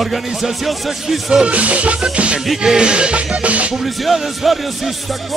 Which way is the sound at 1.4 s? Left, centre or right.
Right.